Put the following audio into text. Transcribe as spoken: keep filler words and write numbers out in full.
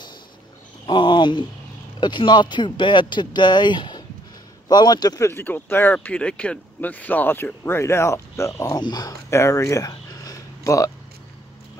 Um, it's not too bad today. If I went to physical therapy, they could massage it right out the um area. But